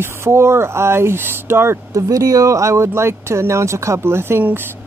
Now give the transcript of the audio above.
Before I start the video, I would like to announce a couple of things.